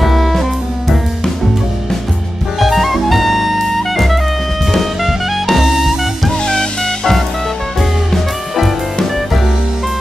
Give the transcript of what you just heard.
(no speech)